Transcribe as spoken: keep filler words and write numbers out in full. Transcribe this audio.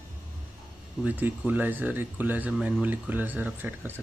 With equalizer, equalizer manual equalizer आप set कर सकते।